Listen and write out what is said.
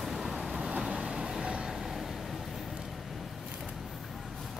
(no speech)